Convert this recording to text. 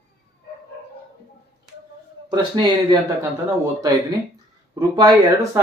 ಪ್ರಶ್ನೆ ಏನಿದೆ ಅಂತಕ್ಕಂಥ ನಾವು ಓದ್ತಾ ಇದ್ದೀನಿ. ರೂಪಾಯಿ ಎರಡು.